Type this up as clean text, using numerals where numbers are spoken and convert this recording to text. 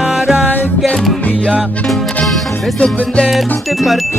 Al que me humilla, en vez de ofenderte partí.